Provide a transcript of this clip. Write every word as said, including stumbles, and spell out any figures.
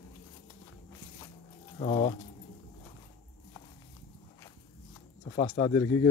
Ó. Tô afastado dele aqui.